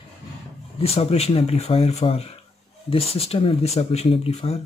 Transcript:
This operation amplifier for this system and this operation amplifier.